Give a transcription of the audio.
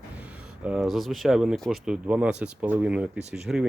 Зазвичай вони коштують 12,5 тисяч гривень.